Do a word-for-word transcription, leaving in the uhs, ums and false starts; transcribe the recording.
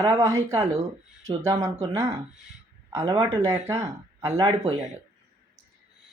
ధారావాహికాలు చూద్దామనుకున్నా అలవాటు లేక అల్లాడిపోయాడు.